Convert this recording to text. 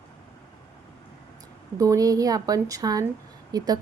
दोन्हीही आपण छान इथं.